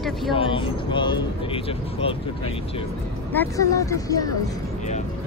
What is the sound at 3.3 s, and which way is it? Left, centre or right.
Speech, centre.